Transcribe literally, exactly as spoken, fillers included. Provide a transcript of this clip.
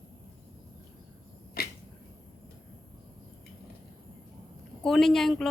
Kunin niya yung